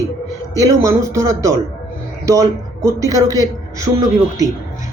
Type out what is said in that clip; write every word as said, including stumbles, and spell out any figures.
এলো মানুষ ধরার দল, দল কর্তৃকারকের শূন্য বিভক্তি।